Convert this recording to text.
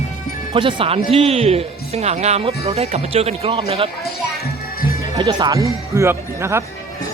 คชสารที่สง่างามครับเราได้กลับมาเจอกันอีกรอบนะครับ คชสารเผือกนะครับ